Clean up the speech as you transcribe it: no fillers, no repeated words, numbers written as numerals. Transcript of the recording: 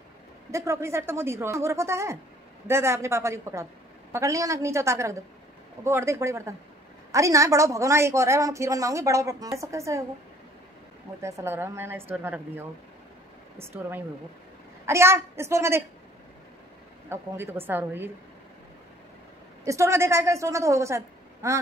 देख crockery set तो वो दिख रहा है, वो रखा है, दे दे अपने पापा जी को पकड़ा, पकड़ लियो ना, नीचे उतार के रख दो। वो और देख बड़े बर्तन। अरे ना बड़ा भगोना एक और है, मैं खीर बनवाऊंगी बड़ा। ऐसा कैसा है वो? मुझे तो ऐसा लग रहा है मैंने स्टोर में रख दिया हो, स्टोर में ही हो वो। अरे यार स्टोर में देख, अब कहूँगी तो गुस्सा और होगी। स्टोर में देखा है, स्टोर में तो होगा शायद। हाँ।